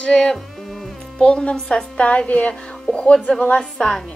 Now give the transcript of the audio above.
В полном составе уход за волосами.